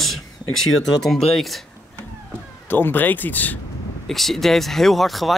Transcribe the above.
Ik zie dat er wat ontbreekt. Er ontbreekt iets. Ik zie, het heeft heel hard gewaaid.